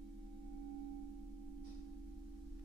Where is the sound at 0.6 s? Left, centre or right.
Right.